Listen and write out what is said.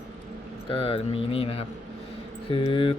ก็มีนี่นะครับ คือ